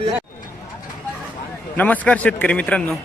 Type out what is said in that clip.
नमस्कार शेतकरी मित्रांनो.